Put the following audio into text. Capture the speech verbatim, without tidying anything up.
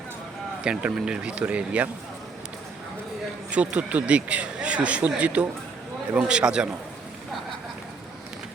ক্যান্টনমেন্টের ভিতরে এরিয়া, চতুর্থ দিক সুসজ্জিত এবং সাজানো।